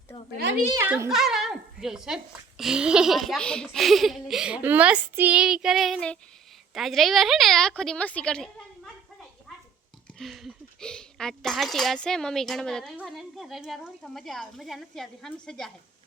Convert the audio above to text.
તો આપણે રવિ, આમ કર, આમ જો સાહેબ. આખો દી સાયકલ લઈ લઈને. મસ્તી એવી કરે છે ને. તો આજ રવિવાર છે ને, આખો દી મસ્તી કરશે. આજ તો સાચી વાત છે, મમ્મી ઘણા બધા રવિવાર એમ કે રવિવાર હોય ને તો મજા આવે, મજા નથી આવતી, હામી સજા હે.